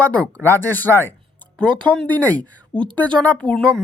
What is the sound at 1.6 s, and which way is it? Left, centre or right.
Speech, centre.